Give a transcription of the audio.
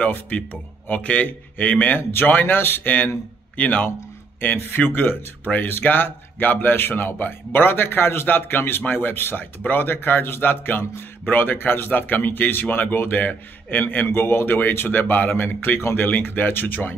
Of people. Okay? Amen. Join us and, you know, and feel good. Praise God. God bless you now. Bye. brothercarlos.com is my website. brothercarlos.com. brothercarlos.com in case you want to go there and go all the way to the bottom and click on the link there to join.